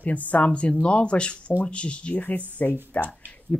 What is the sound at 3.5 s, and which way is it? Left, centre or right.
Speech, centre.